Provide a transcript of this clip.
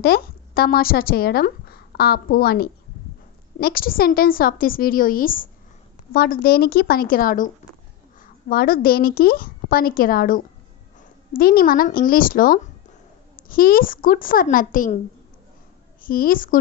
అంటే తమాషా చేయడం ఆపు అని. Next sentence of this video is వాడు దేనికి పనికిరాడు. వాడు దేనికి పనికిరాడు. దీన్ని మనం ఇంగ్లీష్లో he is good for nothing. He is good.